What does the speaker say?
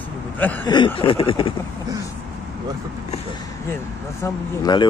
Не, на самом деле. Налив.